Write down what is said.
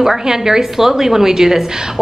Our hand very slowly when we do this.